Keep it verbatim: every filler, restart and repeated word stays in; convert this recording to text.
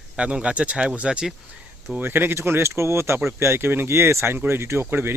একদম গাছের ছায়া বসে আছি। তো এখানে কিছুক্ষণ রেস্ট করবো, তারপরে পিআই কেবিনে গিয়ে সাইন করে ডিউটি অফ করে বেরিয়ে।